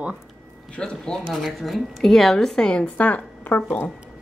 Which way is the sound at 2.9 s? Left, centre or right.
Left.